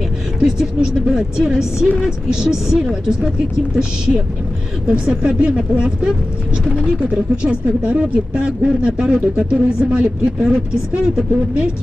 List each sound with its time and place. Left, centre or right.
0.4 s speech: centre
4.8 s speech: right
6.9 s speech: right